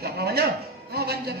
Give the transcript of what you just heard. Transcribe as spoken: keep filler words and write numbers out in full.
Namanya? No, Ganjar.